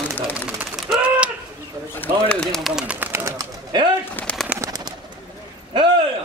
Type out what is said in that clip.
ٻاوݨے۔